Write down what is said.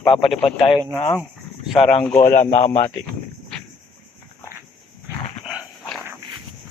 Papalipad tayo ng saranggola, mga kamatik.